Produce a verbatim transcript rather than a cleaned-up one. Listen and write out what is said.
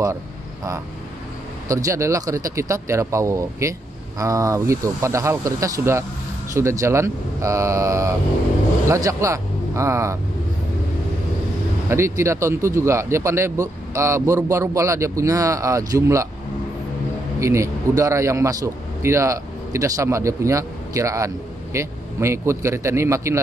Ha, terjadilah kereta kita tiada power, okey. Ha, begitu. Padahal kereta sudah sudah jalan uh, lajak lah. Ha. Jadi tidak tentu juga, dia pandai ber, uh, berubah-ubah lah dia punya uh, jumlah ini udara yang masuk, tidak tidak sama dia punya kiraan. Okey, mengikut kereta ini makin.